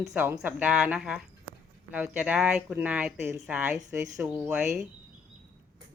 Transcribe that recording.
2 สัปดาห์นะคะ เราจะได้คุณนายตื่นสายสวยๆ